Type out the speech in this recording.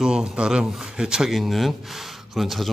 나름 애착이 있는 그런 자전거.